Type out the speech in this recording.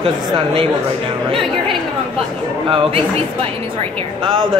Because it's not enabled right now, right? No, you're hitting the wrong button. Oh, okay. Bixby's button is right here. Oh,